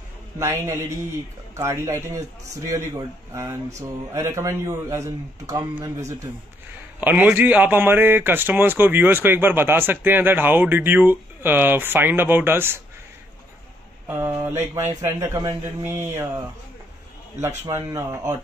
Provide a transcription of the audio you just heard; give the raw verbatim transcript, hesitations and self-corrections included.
Nine L E D Cardi lighting, it's really good, and so I recommend you as in to come and visit him. Anmol ji, आप हमारे customers को, viewers को एक बार बता सकते हैं that how did you find about us? Uh, like my friend recommended me uh, Lakshman uh, Auto.